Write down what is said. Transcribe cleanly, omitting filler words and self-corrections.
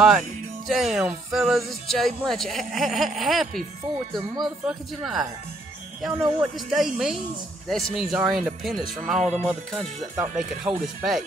Damn, fellas, it's Jay Blanchard. Happy 4th of motherfucking July. Y'all know what this day means? This means our independence from all them other countries that thought they could hold us back.